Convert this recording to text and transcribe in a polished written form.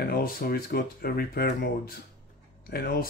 And also it's got a repair mode. And also